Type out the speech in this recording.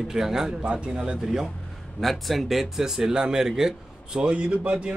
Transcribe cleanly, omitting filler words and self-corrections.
இருக்காங்க. பார்த்தீங்கன்னாலே தெரியும், நட்ஸ் அண்ட் டேட்ஸஸ் எல்லாமே இருக்குது. ஸோ இது பார்த்தீங்கன்னா.